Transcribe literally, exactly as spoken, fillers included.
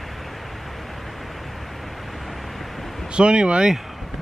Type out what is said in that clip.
So anyway,